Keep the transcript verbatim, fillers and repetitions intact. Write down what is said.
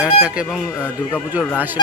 থাকে এবং আহ, দুর্গাপুজোর রাস।